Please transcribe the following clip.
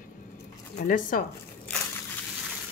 Olha só.